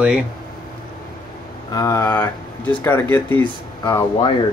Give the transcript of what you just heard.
Just got to get these wired.